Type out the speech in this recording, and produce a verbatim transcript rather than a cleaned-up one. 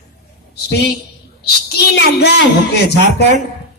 Sri Srinagar. Okay, Jharkhand.